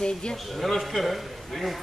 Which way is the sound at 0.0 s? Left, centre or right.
Left.